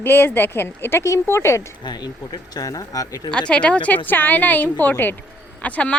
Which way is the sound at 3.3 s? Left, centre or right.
Left.